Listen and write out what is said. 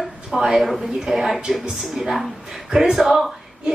저와 여러분이 되어야 할 줄 믿습니다. 그래서.